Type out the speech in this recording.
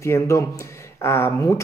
A muchos.